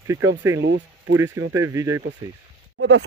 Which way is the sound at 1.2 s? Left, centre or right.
Centre.